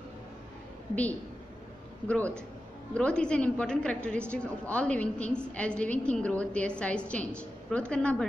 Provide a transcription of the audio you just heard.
B. Growth. Growth is an important characteristic of all living things. As living things grow, their size change. Growth करना।